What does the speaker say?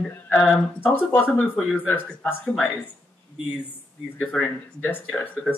And it's also possible for users to customize these different gestures, because